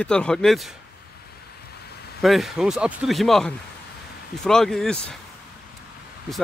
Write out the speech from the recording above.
Dann halt nicht. Weil man muss Abstriche machen. Die Frage ist, wie